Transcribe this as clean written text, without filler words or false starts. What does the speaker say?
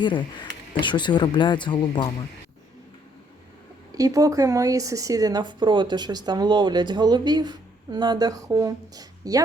Та щось виробляють з голубами. І поки мої сусіди навпроти щось там ловлять голубів на даху, я